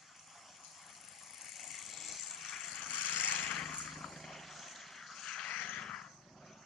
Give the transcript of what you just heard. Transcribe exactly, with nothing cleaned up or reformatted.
(no speech)